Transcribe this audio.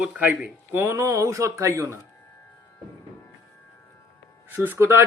খাইবে, কোনো ঔষধ খাইও না। শুষ্কতা।